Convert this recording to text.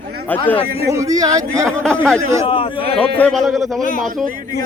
আচ্ছা। আচ্ছা, সবচেয়ে ভালো খেলেছে আমাদের মাসুদ।